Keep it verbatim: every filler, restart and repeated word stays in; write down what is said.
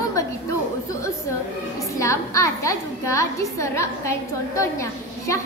Begitu, unsur-unsur Islam ada juga diserapkan, contohnya Syah.